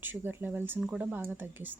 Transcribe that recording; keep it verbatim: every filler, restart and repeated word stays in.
Sugar లెవెల్స్ని కూడా బాగా తగ్గిస్తుంది.